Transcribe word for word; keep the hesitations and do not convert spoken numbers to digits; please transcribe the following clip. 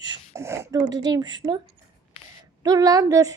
Durdurayım şunu. Dur lan dur.